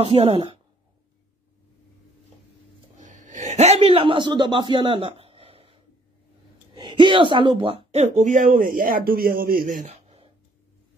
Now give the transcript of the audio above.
Fian na na. Emi la ma so dọgba fian na na. Iye Osanobua, ovbi ẹro mwẹ, ya ya do ovbi ẹro vbe na.